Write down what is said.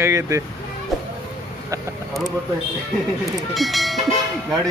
ಆಗೈತಿ. ಅಳು ಬರ್ತೈತಿ. ಗಾಡಿ.